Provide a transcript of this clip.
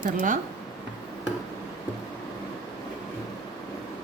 வச்சிடலாம்.